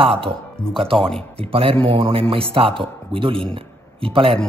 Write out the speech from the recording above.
Stato Luca Toni, il Palermo non è mai stato Guidolin, il Palermo